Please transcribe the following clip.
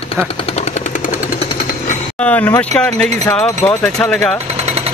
नमस्कार नेगी साहब, बहुत अच्छा लगा।